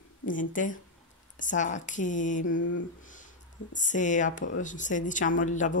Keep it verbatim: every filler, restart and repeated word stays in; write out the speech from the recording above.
Niente, sa chi, se, se diciamo il lavoro.